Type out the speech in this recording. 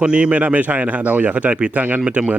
คนนี้ไม่น่าไม่ใช่นะฮะเราอย่าเข้าใจผิดถ้างั้นมันจะเหมือน